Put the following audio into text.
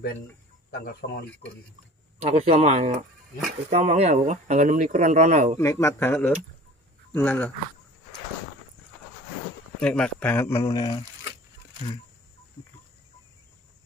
Ben tanggal 29 iki. Aku sih omong. Wis omong ya aku tanggal 26 kan rono aku. Nikmat banget, Lur. Tenan lho. Nikmat banget menunya.